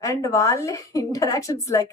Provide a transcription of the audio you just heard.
And వాళ్ళే interactions like.